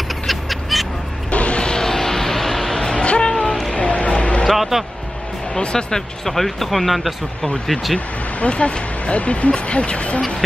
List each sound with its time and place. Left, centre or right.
0.3 s duck: centre
1.3 s music: left; by 2.7 s centre
2.7 s music: centre
3.7 s music: left
4.5 s music: centre
5.6 s speech: left; by 7.2 s centre
8.4 s speech: left